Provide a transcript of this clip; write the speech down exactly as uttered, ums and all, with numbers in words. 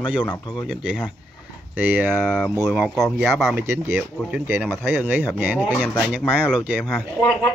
Nó vô nọc thôi cô chú anh chị ha. Thì mười một con giá ba mươi chín triệu. Cô chú anh chị nào mà thấy ưng ý hợp nhãn thì cứ nhanh tay nhấc máy alo cho em ha.